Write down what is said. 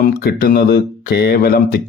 കിട്ടുന്നത് കേവലം.